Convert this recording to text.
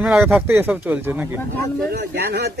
আগে থাকতে এসব চলছে নাকি? জ্ঞান।